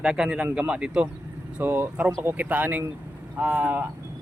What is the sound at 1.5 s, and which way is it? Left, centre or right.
Speech, right.